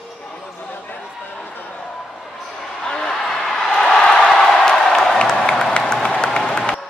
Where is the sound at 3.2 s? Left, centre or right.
Centre.